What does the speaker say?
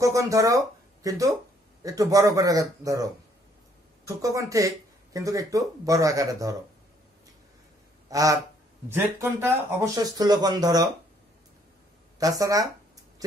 সূক্ষ্মকোণ ধরো, কিন্তু একটু বড় করে ধরো। সূক্ষ্মকোণ ঠিক, কিন্তু একটু বড় আকারে ধরো। আর জেড কোণটা অবশ্যই স্থূলকোণ ধরো। তাছাড়া।